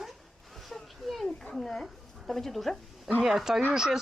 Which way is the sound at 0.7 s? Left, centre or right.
Centre.